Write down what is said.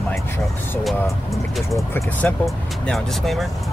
My truck. So I'm gonna make this real quick and simple. Now, disclaimer.